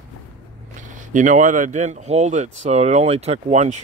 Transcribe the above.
You know what? I didn't hold it, so it only took one